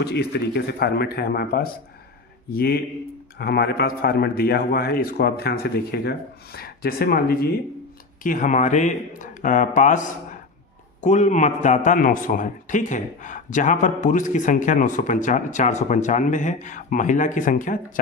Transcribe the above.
कुछ इस तरीके से फॉर्मेट है हमारे पास। ये हमारे पास फॉर्मेट दिया हुआ है, इसको आप ध्यान से देखिएगा। जैसे मान लीजिए कि हमारे पास कुल मतदाता 900 हैं, ठीक है, जहां पर पुरुष की संख्या 495 है, महिला की संख्या।